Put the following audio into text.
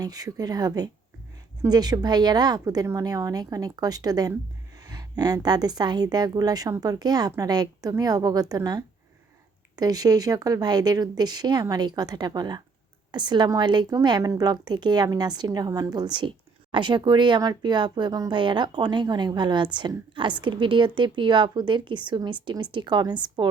অনেক সুখের হবে। যেসব ভাইয়ারা আপুদের মনে অনেক অনেক কষ্ট দেন, তাদের চাহিদাগুলা সম্পর্কে আপনারা একদমই অবগত না। তো সেই সকল ভাইদের উদ্দেশ্যে আমার এই কথাটা বলা। আসসালামু আলাইকুম, এমএন ব্লগ থেকে আমি নাসরিন রহমান বলছি। আশা করি আমার প্রিয় আপু এবং ভাইয়ারা অনেক অনেক ভালো আছেন। আজকের ভিডিওতে প্রিয় আপুদের কিছু মিষ্টি মিষ্টি কমেন্টস।